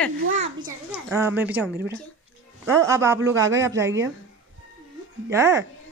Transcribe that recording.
हाँ मैं भी जाऊंगी बेटा। हाँ अब आप लोग आ गए, आप जाएंगे अब। हाँ।